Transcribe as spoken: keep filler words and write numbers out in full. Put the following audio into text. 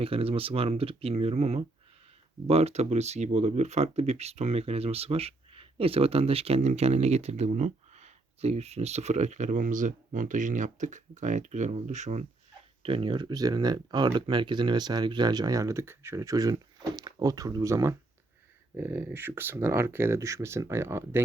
Mekanizması var mıdır bilmiyorum ama bar taburesi gibi olabilir. Farklı bir piston mekanizması var. Neyse, vatandaş kendi imkanıyla getirdi bunu. Üstüne sıfır akülü arabamızı montajını yaptık. Gayet güzel oldu. Şu an dönüyor. Üzerine ağırlık merkezini vesaire güzelce ayarladık. Şöyle çocuğun oturduğu zaman e, şu kısımdan arkaya da düşmesin.